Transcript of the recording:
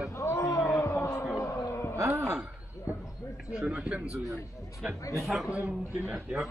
Die Kommspion. Ah, schön euch kennenzulernen. Ja, ich habe gemerkt, ja.